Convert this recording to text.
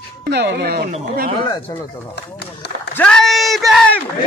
Jai Bhim.